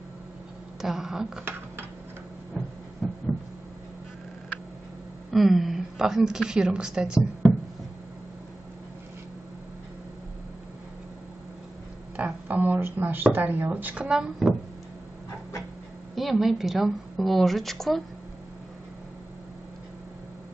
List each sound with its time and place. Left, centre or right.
0.7 s speech: centre
2.6 s heart murmur: centre
3.0 s a sound: centre
5.3 s a woman's voice: centre
12.2 s speech: right
14.0 s speech: centre
16.2 s a woman's voice: centre